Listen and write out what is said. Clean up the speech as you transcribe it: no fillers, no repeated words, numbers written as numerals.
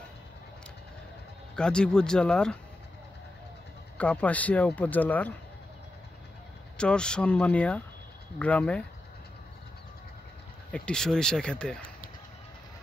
গাজীপুর জেলার কাপাসিয়া উপজেলার চরসনমানিয়া গ্রামে একটি সরিষা খেতে।